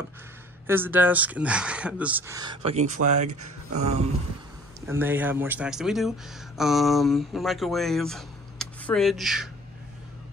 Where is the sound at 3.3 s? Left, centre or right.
Right.